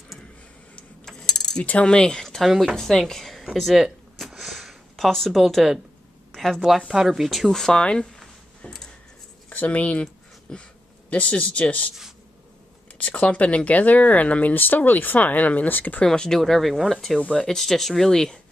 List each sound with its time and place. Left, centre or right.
1.0 s a sound: centre
1.6 s speech: left; by 3.8 s centre
4.3 s sniff: centre
5.4 s speech: centre
6.3 s a sound: centre
6.9 s speech: centre
7.4 s speech: centre
8.2 s a sound: centre
9.5 s speech: left
12.9 s speech: left
14.5 s speech: left
16.1 s speech: centre
17.3 s speech: centre